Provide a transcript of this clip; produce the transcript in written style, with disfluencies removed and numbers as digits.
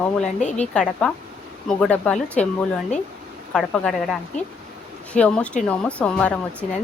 నోములండి. ఇవి కడప ముగ్గు డబ్బాలు, చెంబులు అండి కడప గడగడానికి. శివముష్టి నోము సోమవారం వచ్చిందండి.